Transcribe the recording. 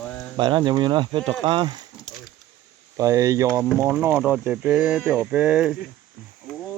Pais na cov phooj ywg na, peb rov qab pais yos mov noj rau ces peb tej zaum peb.